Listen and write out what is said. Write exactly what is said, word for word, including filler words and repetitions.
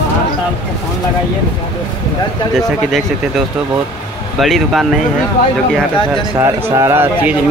जैसा कि देख सकते हैं दोस्तों, बहुत बड़ी दुकान नहीं है, जो कि यहाँ पे सारा, सारा चीज़।